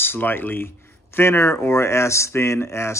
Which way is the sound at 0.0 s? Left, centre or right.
Left.